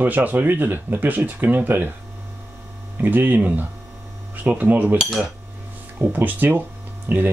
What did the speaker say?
Вы сейчас увидели? Напишите в комментариях, где именно. Что-то, может быть, я упустил или